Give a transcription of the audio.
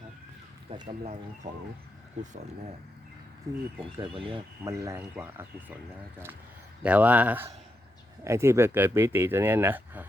แต่กำลังของกุศลเนี่ย ที่ผมเกิดวันเนี้ยมันแรงกว่าอกุศลนะอาจารย์ แต่ว่า ไอ้ที่ไปเกิดปีติตัวเนี้ยนะ ครับ